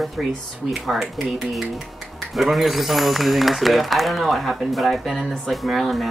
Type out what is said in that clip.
3, sweetheart, baby. Everyone here's good song to listen to anything else today. I don't know what happened, but I've been in this like Marilyn